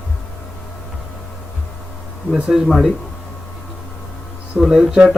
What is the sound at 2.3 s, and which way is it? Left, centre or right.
Speech, centre.